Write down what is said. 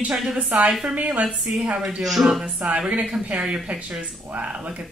Turn to the side for me. Let's see how we're doing on the side. We're going to compare your pictures. Wow, look at